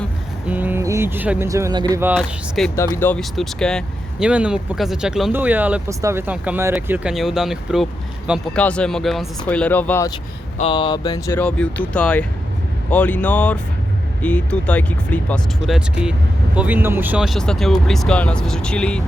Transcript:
I dzisiaj będziemy nagrywać Scape Dawidowi sztuczkę. Nie będę mógł pokazać, jak ląduje, ale postawię tam kamerę, kilka nieudanych prób wam pokażę, mogę wam zaspoilerować. A będzie robił tutaj Ollie North i tutaj kickflipa z czwóreczki. Powinno mu siąść, ostatnio był blisko, ale nas wyrzucili.